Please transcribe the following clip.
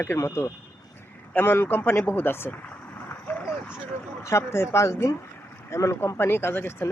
মতো এমন কোম্পানি বহুত আছে। সপ্তাহে 5 দিন এমন কোম্পানি কাজাকিস্তানে।